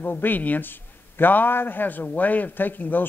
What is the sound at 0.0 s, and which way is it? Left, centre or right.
Speech, left.